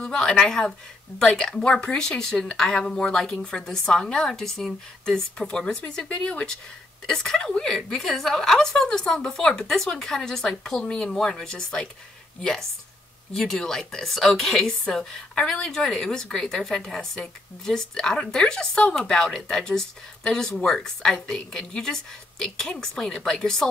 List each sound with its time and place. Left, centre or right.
0.0 s speech: centre
7.1 s speech: centre